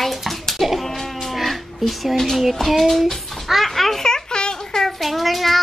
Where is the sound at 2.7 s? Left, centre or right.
Centre.